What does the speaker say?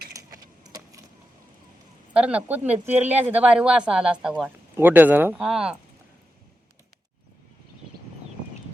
बरं ना, कोथमीर पेरली असती तर भारी वास आला असता गोड. गोट्याचा ना. हा.